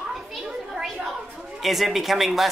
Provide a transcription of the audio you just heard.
Is it becoming less